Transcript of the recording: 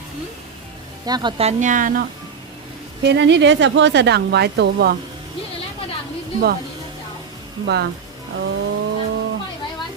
จ้างเขาตัดหญ้าเนาะ เห็นอันนี้เด้สะโพกสะดังไว้โตบ่ นี่แหละกระดังนิดนึง บ่ อันนี้นะเจ้า บ่ โอ้ ไว้ไว้ไว้